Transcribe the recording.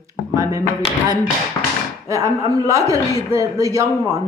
My memory. I'm luckily the young one.